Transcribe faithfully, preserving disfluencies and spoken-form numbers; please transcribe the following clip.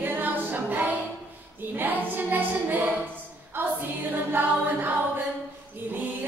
Aus Champagne. Die Mädchen lächeln mit aus ihren blauen Augen. Die Lieder.